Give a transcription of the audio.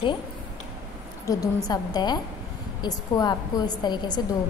जो धुम शब्द है इसको आपको इस तरीके से दो।